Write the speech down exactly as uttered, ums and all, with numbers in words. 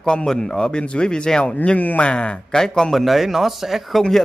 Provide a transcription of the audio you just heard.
Comment ở bên dưới video, nhưng mà cái comment đấy nó sẽ không hiện.